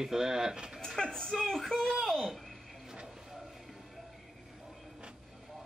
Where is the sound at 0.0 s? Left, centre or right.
Centre.